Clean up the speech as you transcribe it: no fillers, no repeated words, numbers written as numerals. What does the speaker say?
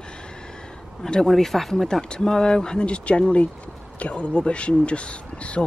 I don't want to be faffing with that tomorrow, and then just generally get all the rubbish and just sort.